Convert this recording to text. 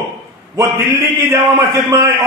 वो दिल्ली की जामा मस्जिद में आए।